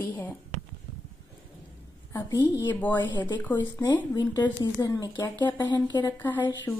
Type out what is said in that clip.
है। अभी ये बॉय है, देखो इसने विंटर सीजन में क्या क्या पहन के रखा है। शूज।